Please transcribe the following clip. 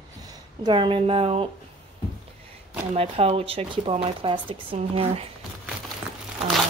Garmin mount, and my pouch. I keep all my plastics in here.